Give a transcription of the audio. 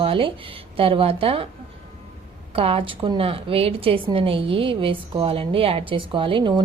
తర్వాత కాచుకున్న వేడి చేసిన నెయ్యి వేసుకోవాలండి, యాడ్ చేసుకోవాలి. నూనె.